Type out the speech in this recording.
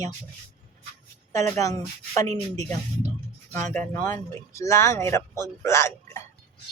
Ko. Talagang paninindigan ko to. Mga ganon. Wait lang, hirap mag-vlog.